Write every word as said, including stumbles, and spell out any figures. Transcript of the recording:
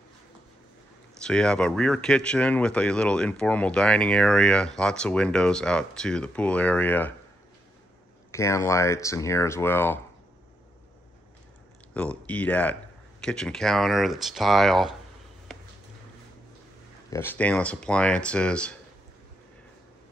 So you have a rear kitchen with a little informal dining area, lots of windows out to the pool area, can lights in here as well. Little eat at kitchen counter that's tile. You have stainless appliances.